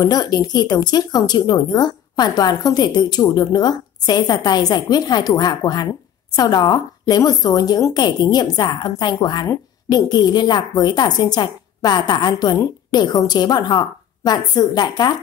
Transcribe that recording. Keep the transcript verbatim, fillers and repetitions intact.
Muốn đợi đến khi Tống Chiết không chịu nổi nữa, hoàn toàn không thể tự chủ được nữa, sẽ ra tay giải quyết hai thủ hạ của hắn. Sau đó, lấy một số những kẻ thí nghiệm giả âm thanh của hắn, định kỳ liên lạc với Tả Xuyên Trạch và Tả An Tuấn để khống chế bọn họ, vạn sự đại cát.